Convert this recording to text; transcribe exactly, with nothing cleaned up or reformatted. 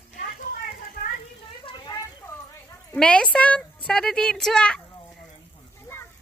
Mason, så er det din tur.